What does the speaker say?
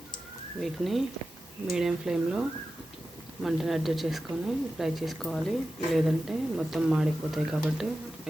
వీటిని మీడియం ఫ్లేమ్లో మంటను అడ్జస్ట్ చేసుకొని ఫ్రై చేసుకోవాలి, లేదంటే మొత్తం మాడిపోతాయి కాబట్టి.